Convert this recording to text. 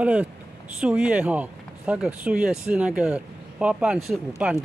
它的树叶哈，它的树叶是那个花瓣是五瓣的。